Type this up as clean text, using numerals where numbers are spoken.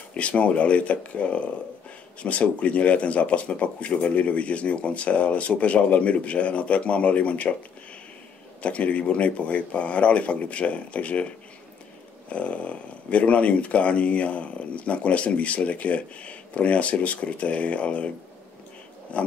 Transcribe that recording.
Když jsme ho dali, tak jsme se uklidnili a ten zápas jsme pak už dovedli do vítězného konce, ale soupeř hrál velmi dobře, na to, jak má mladý manšaft, tak měli výborný pohyb a hráli fakt dobře, takže vyrovnaný utkání a nakonec ten výsledek je pro ně asi dost krutej, ale nám